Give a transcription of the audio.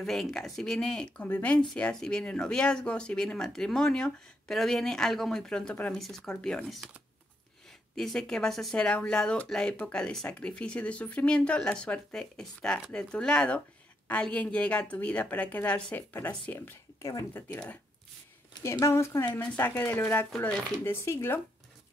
Venga, si viene convivencia, si viene noviazgo, si viene matrimonio, pero viene algo muy pronto para mis escorpiones. Dice que vas a hacer a un lado la época de sacrificio y de sufrimiento, la suerte está de tu lado, alguien llega a tu vida para quedarse para siempre. Qué bonita tirada. Bien, vamos con el mensaje del oráculo de fin de siglo.